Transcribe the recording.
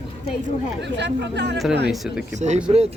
Та йду геть. 3 місяці такі поросята. Це гібрид.